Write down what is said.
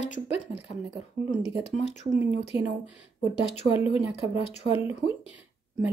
ችሁበት መልካም ነገር ሁሉ እንዲገጥማችሁ ምኞቴ ነው። ወዳችኋለሁኝ፣ አከብራችኋለሁኝ።